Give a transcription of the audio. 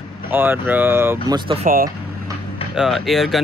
और Mustafa air gun.